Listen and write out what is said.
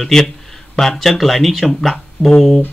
ទៀត។ បាទអញ្ចឹងកន្លែងនេះខ្ញុំដាក់បូក។